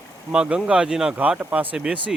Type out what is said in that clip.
માં ગંગાજીના ઘાટ પાસે બેસી.